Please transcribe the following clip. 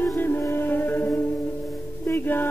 J'aimais. Des gars.